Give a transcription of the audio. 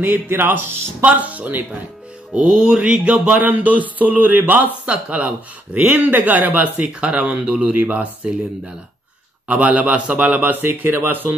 तेरा स्पर्श होने पाए। ओ रिग बरंदो सोलो रे बासा कलाब रेंद गरबा से खरवंदोलो रे बासे लेंदला अबालबा सबालबा से खेरबा।